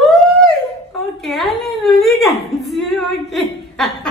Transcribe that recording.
Ok, ale non, li ka di, ok.